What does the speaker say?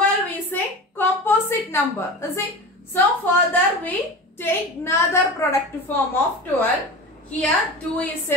12 is a composite number, is it? So further we take another product form of 12. Here 2 is a